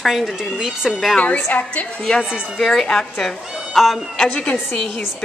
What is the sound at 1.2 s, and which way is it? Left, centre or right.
Speech, left.